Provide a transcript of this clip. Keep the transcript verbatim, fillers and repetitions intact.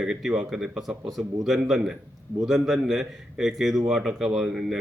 Negative ആക്കുന്നത്. ഇപ്പം suppose ബുധൻ തന്നെ ബുധൻ തന്നെ കേതുവായിട്ടൊക്കെ.